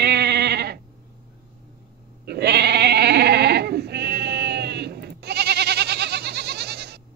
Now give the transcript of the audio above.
(no speech)